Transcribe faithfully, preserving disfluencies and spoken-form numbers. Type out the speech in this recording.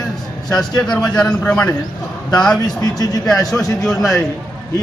शासकीय कर्मचाऱ्यांप्रमाणे दहा वीस तीसची जी काही आश्वासित योजना आहे ही.